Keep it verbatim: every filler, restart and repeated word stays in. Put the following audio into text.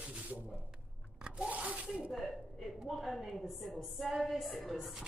Should have done well. Well, I think that it wasn't only the civil service, it was.